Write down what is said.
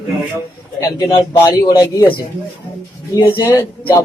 একজনের বাড়ি ওরা গিয়েছে।